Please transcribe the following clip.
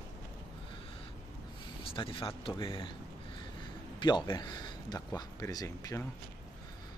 Sta di fatto che piove da qua, per esempio, no?